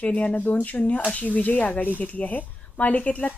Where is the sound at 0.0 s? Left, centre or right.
Left.